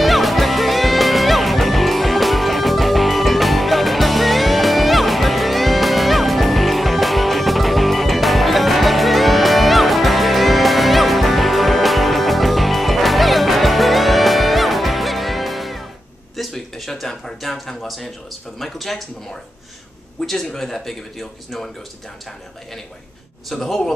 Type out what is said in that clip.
This week, they shut down part of downtown Los Angeles for the Michael Jackson Memorial, which isn't really that big of a deal because no one goes to downtown LA anyway. So the whole world